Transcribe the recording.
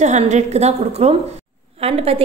100க்கு தான் கொடுக்குறோம். அண்ட்.